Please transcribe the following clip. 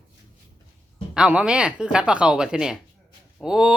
เอามาแม่คือขัดพระเขาบัดทีนี่ โอ้